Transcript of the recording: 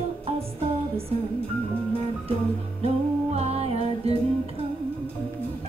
I saw the sun. I don't know why I didn't come.